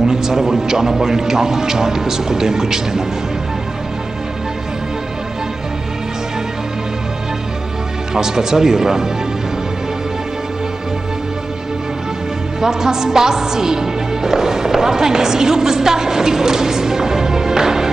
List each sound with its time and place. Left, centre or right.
0.0 s a man's voice: centre
8.1 s a man's voice: centre
12.5 s speech: centre